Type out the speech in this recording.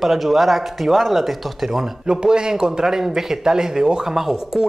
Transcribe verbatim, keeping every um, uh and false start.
Para ayudar a activar la testosterona. Lo puedes encontrar en vegetales de hoja más oscura.